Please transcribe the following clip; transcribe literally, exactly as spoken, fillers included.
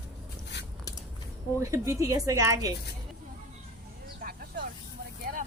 ও বিথি গেছে আগে। ঢাকা শহর।